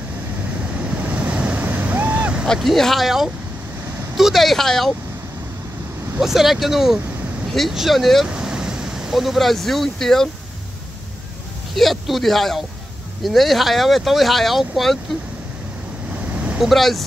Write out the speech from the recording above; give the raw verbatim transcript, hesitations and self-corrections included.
Aqui em Israel, tudo é Israel. Ou será que no Rio de Janeiro ou no Brasil inteiro, que é tudo Israel? E nem Israel é tão Israel quanto o Brasil.